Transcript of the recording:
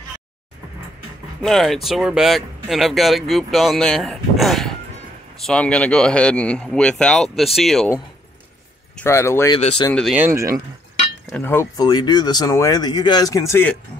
Alright, so we're back, and I've got it gooped on there. So I'm gonna go ahead and, without the seal, try to lay this into the engine and hopefully do this in a way that you guys can see it.